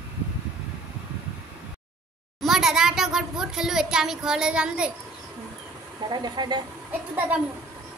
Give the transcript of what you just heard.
মই দাদাহঁতৰ ঘৰত বহুত খেলো, এতিয়া আমি ঘৰলৈ যাম দেই। দাদাক দেখাই দে। এইটো দাদা মোৰ।